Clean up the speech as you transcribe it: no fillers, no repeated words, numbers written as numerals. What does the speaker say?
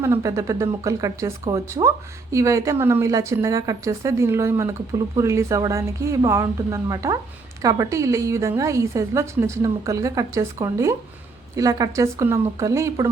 మనం పెద్ద పెద్ద ముక్కలు కట్ చేసుకోవచ్చు. ఇవైతే మనం ఇలా చిన్నగా కట్ చేస్తే దీనిలో మనకు పులుపు రిలీజ్ అవ్వడానికి బాగుంటుందన్నమాట. కాబట్టి ఇలా ఈ విధంగా ఈ సైజులో చిన్న చిన్న ముక్కలుగా కట్ చేసుకోండి. ఇలా కట్ చేసుకున్న ముక్కల్ని ఇప్పుడు